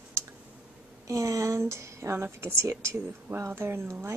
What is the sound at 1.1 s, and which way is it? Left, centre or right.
A woman's voice, right.